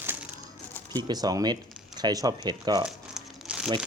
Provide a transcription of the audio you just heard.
พริกไป2 เม็ดใครชอบเผ็ดก็ ไว้